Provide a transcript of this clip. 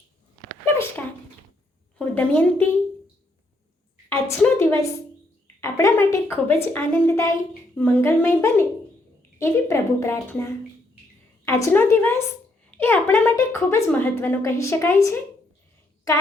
નમસ્કાર, હું દમયંતી. આજનો દિવસ આપણા માટે ખૂબ જ આનંદદાયી, મંગલમય બને એવી પ્રભુ પ્રાર્થના. આજનો દિવસ એ આપણા માટે ખૂબ જ મહત્ત્વનો કહી શકાય છે.